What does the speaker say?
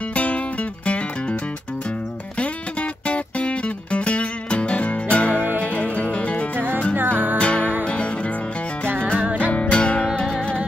Late at night, down at the